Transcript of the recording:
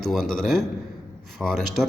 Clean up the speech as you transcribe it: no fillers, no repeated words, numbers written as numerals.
ಅಂತಂದರೆ ಫಾರೆಸ್ಟರ್.